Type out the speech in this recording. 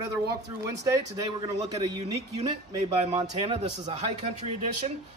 Another walkthrough Wednesday. Today we're going to look at a unique unit made by Montana. This is a High Country edition.